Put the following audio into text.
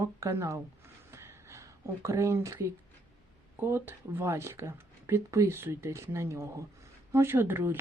Канал. Український кот Васька. Підписуйтесь на нього. Ну що, друзі.